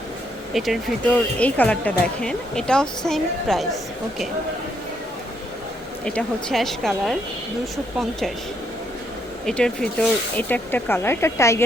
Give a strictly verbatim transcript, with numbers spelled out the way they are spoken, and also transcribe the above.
এটার ভিতর এই কালারটা দেখেন, এটাও সেম প্রাইস। ওকে, এটা হচ্ছে অ্যাশ কালার, দুশো পঞ্চাশ। এটার ভিতর এটা একটা কালার, এটা টাইগার।